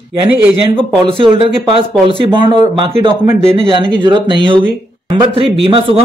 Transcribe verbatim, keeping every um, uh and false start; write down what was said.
यानी एजेंट को policy holder के पास पॉलिसी बॉन्ड और बाकी डॉक्यूमेंट देने जाने की जरूरत नहीं होगी। नंबर थ्री, बीमा सुगम।